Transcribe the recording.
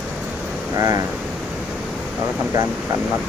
เราก็ทำการขันน็อต